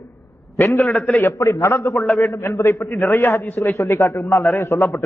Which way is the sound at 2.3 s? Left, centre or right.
Left.